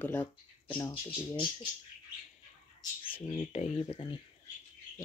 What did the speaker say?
गला बना के दिया है। सूट है ये, पता नहीं।